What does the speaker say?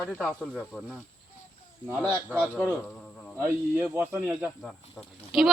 এটা আসল ব্যাপার না। নাহলে এক কাজ করো, এই ইয়ে বস্তা নিয়ে যা। দাঁড়া, দাঁড়া, দাঁড়া। কি?